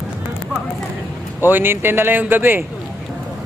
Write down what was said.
O, hinihintay na lang yung gabi.